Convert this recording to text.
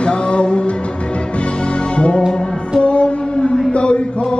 和風對抗。